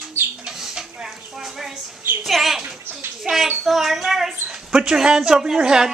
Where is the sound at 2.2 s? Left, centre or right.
Centre.